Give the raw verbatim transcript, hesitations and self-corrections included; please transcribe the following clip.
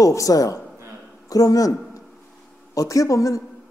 없어요. 그러면 어떻게 보면.